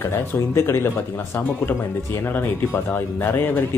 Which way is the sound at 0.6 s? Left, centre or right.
Left.